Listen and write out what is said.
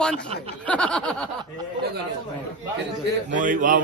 パンチで。もういいわ。